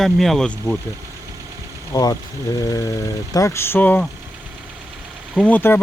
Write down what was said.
Мелоч бути. От, так що, кому треба.